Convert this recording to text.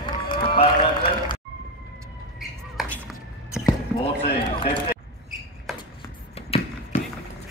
Japan 14, 15.